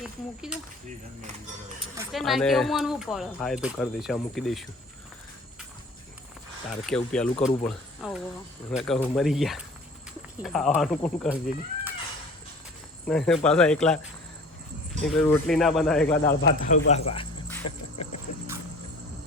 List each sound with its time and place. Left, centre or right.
0.0 s speech: centre
2.0 s speech: centre
6.7 s speech: centre
7.3 s speech: centre
7.6 s speech: centre
13.1 s speech: centre
15.0 s speech: centre
16.6 s speech: left